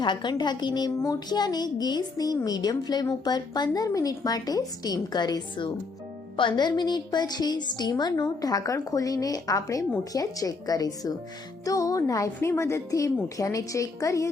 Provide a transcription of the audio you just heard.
ઢાંકણ ઢાંકીને મુઠિયાને ગેસની મીડિયમ ફ્લેમ ઉપર 15 મિનિટ માટે સ્ટીમ કરીશું. 15 મિનિટ પછી સ્ટીમરનું ઢાંકણ ખોલીને આપણે મુઠિયા ચેક કરીશું. તો નાઈફની મદદથી મુઠિયાને ચેક કરીએ.